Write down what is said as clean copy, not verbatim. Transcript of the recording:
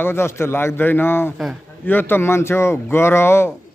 जस्तो लाग्दैन। यो त मान्छे ग्रह।